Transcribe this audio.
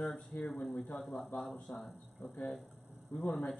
Nerves here when we talk about vital signs, okay? We want to make